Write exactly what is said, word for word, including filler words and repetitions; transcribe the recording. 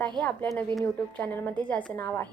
आहे आपल्या नवीन यूट्यूब चॅनलमध्ये, ज्याचं नाव आहे.